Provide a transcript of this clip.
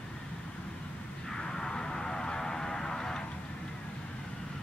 (no speech)